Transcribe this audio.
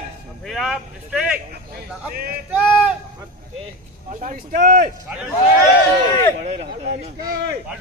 पड़े रहता है ना।